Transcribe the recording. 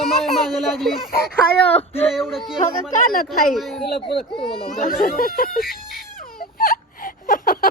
मागे लागली. आयो. तिला एवढं केलं, हो का, मला कानात आहे. तिला पुन्हा करू म्हणा.